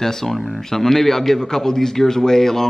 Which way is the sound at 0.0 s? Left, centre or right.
Centre.